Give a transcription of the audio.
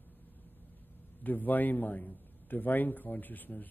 Divine mind, divine consciousness.